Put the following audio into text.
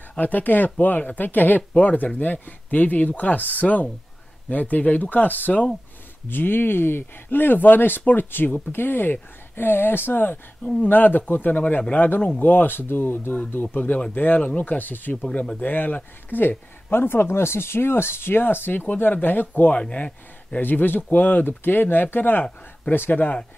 Até que a repórter, né, teve educação, né, teve a educação de levar na esportiva, porque essa nada contra a Ana Maria Braga, eu não gosto do programa dela, nunca assisti o programa dela. Quer dizer, para não falar que não assisti, eu assistia assim quando era da Record, né? De vez em quando, porque na época era, parece que era.